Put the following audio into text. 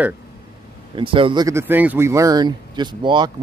And so look at the things we learn. Just walk.